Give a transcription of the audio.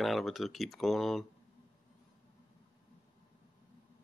Out of it to keep going on.